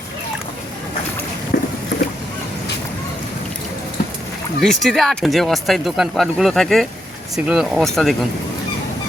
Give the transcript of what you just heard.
বৃষ্টিতে যে অস্থায়ী দোকানপাটগুলো থাকে সেগুলোর অবস্থা দেখুন।